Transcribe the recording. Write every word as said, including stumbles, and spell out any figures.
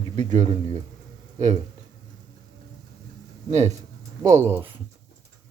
Gibi görünüyor. Evet. Neyse. Bol olsun.